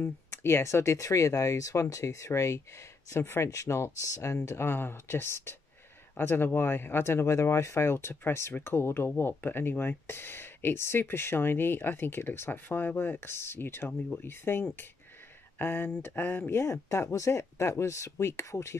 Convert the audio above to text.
Yeah, so I did 3 of those. 1, 2, 3, some French knots, and just, I don't know why. I don't know whether I failed to press record or what, but anyway, it's super shiny. I think it looks like fireworks. You tell me what you think. And yeah, that was it. That was week 40.